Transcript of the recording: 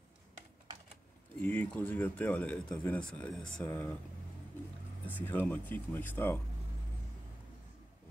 E inclusive até, olha, tá vendo esse ramo aqui, como é que está, ó?